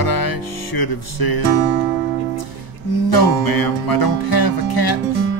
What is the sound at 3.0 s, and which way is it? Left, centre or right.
Music, left.